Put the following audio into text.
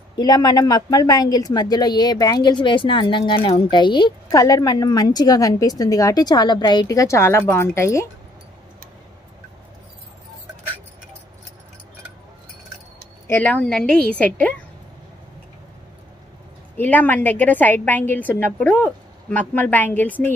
ఇలా మనం మక్మల్ బ్యాంగిల్స్ మధ్యలో ఏ బ్యాంగిల్స్ వేసినా అందంగానే ఉంటాయి. కలర్ మనం మంచిగా కనిపిస్తుంది కాబట్టి చాలా బ్రైట్గా చాలా బాగుంటాయి. ఎలా ఉందండి ఈ సెట్? ఇలా మన దగ్గర సైడ్ బ్యాంగిల్స్ ఉన్నప్పుడు మక్మల్ బ్యాంగిల్స్ని